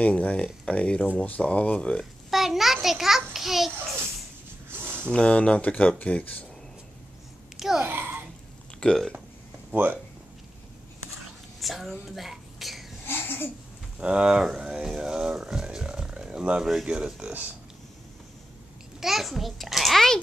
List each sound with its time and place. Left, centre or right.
0.0 s speech: centre
2.3 s a sound: centre
4.6 s a sound: right
5.1 s speech: centre
7.5 s babbling: centre
7.8 s babbling: right
8.7 s speech: centre
9.7 s speech: right
11.6 s speech: centre
13.0 s a sound: left
13.9 s speech: centre
18.9 s a child's voice: centre